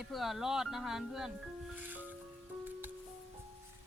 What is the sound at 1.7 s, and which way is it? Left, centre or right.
Music, centre.